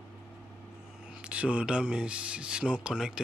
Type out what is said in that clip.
So that means it's not connected.